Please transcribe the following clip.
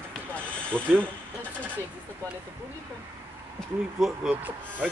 Poftim? În Surse există toaletă publică? Nu, hai.